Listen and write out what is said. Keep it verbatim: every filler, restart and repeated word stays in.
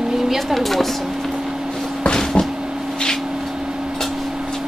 Миллиметр восемь.